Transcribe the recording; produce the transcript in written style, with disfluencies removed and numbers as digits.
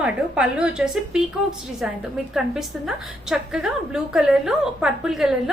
అటు పళ్ళు వచ్చేసి పీకాక్స్ డిజైన్ తో మీకు కనిపిస్తుందా? చక్కగా బ్లూ కలర్ లో పర్పుల్ కలర్ లో.